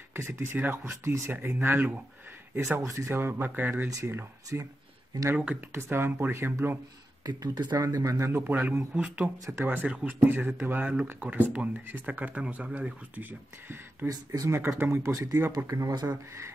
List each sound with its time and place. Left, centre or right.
0.1 s speech: right
2.8 s speech: right
5.3 s speech: centre
5.7 s speech: right
7.2 s speech: right
7.8 s speech: right
8.4 s speech: centre
14.0 s speech: right
14.8 s speech: right
15.9 s speech: right